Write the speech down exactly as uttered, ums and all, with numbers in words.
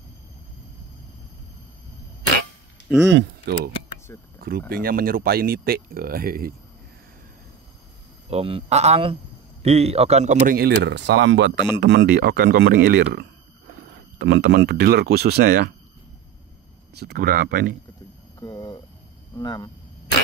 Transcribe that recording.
Hmm, tuh. Groupingnya menyerupai nitik. Om Aang di Ogan Komering Ilir. Salam buat teman-teman di Ogan Komering Ilir. Teman-teman bediler khususnya ya. Set keberapa ini? Ke enam.